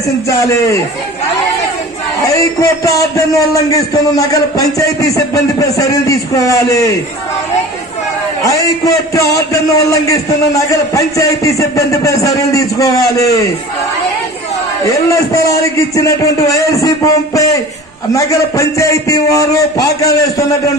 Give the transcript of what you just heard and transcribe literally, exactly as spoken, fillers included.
నశించాలి. హైకోర్టు ఆర్డర్ను ఉల్లంఘిస్తున్న నగర పంచాయతీ సిబ్బందిపై చర్యలు తీసుకోవాలి. హైకోర్టు ఆర్డర్ను ఉల్లంఘిస్తున్న నగర పంచాయతీ సిబ్బందిపై చర్యలు తీసుకోవాలి. ఇళ్ల స్థలానికి ఇచ్చినటువంటి వైఎస్సీ భూమిపై నగర పంచాయతీ వారు పాకా వేస్తున్నటువంటి.